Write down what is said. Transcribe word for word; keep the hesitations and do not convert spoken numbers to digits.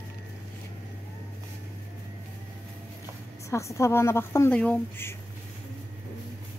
Saksı tabağına baktım da yokmuş.